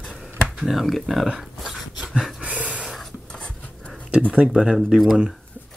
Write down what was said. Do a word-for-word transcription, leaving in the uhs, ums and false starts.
Now I'm getting out of... Didn't think about having to do one.